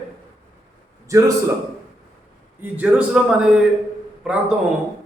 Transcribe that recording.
Jerusalem. ఈ Jerusalem అనే ప్రాంతం.